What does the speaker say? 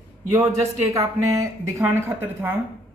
यो just एक आपने दिखाण खातर था।